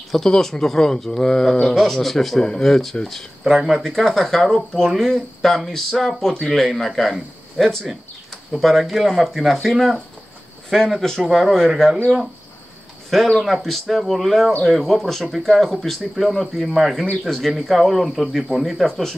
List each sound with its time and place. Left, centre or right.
0.1 s speech: centre
3.5 s speech: centre
3.8 s speech: centre
13.4 s speech: centre